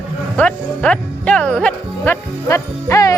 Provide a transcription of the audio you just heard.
ฮึดฮึดเด้อฮึดฮึดฮึดเอ้